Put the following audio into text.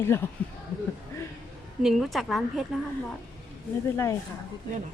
หรอก หนิงรู้จักร้านเพชรนะคะบอส ไม่เป็นไรค่ะ เนี่ยเหรอ?